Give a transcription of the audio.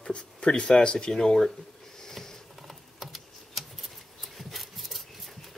Pretty fast if you know where.